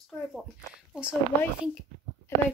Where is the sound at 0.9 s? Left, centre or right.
Centre.